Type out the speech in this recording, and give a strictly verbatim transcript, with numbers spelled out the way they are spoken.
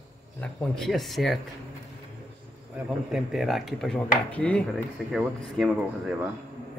Na quantia certa. Agora vamos temperar aqui para jogar aqui. Peraí que isso aqui é outro esquema que eu vou fazer lá.